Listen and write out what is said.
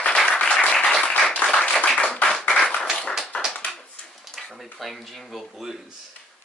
I'll be playing Jingle Blues.